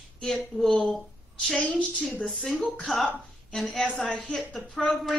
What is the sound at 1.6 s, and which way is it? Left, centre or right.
Speech, left.